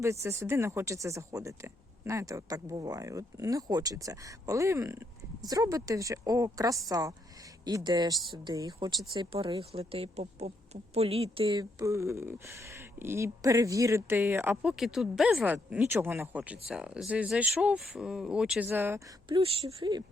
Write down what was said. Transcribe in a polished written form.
Сюди не хочеться заходити. Знаєте, от так буває. От не хочеться. Коли зробите вже, о, краса, ідеш сюди, і хочеться і порихлити, і політи, і перевірити. А поки тут безлад, нічого не хочеться. Зайшов, очі заплющив і.